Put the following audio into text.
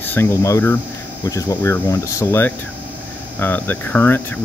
Single motor, which is what we are going to select. The current